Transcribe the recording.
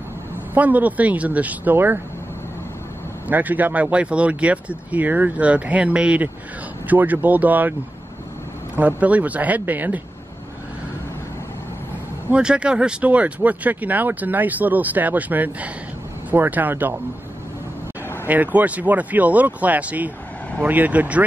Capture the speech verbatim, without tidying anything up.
Fun little things in this store. I actually got my wife a little gift here, a handmade Georgia Bulldog, I believe it was a headband. I want to check out her store. It's worth checking out. It's a nice little establishment for our town of Dalton. And of course, if you want to feel a little classy, you want to get a good drink.